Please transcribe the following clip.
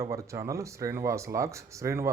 Our channel Srinivas vlogs. Srinivas.